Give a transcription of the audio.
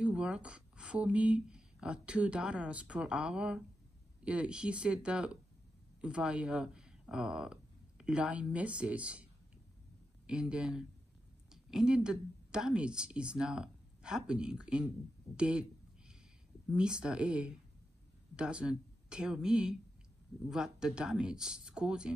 You work for me $2 per hour. He said that via line message, and then the damage is not happening, and they Mr. A doesn't tell me what the damage is causing.